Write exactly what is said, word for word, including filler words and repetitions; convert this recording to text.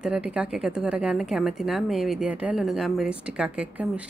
බිත්තර ටිකක් එකතු කරගන්න කැමති නම් මේ විදිහට ලුණු ගම්මිරිස් ටිකක් එක්ක මිශ්‍ර.